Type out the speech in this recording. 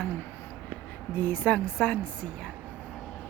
หยีซังซ่านเสีย